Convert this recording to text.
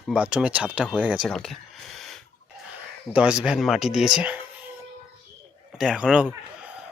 বাথরুমের ছাদটা হয়ে গেছে কালকে, 10 ভ্যান মাটি দিয়েছে। তো এখনও।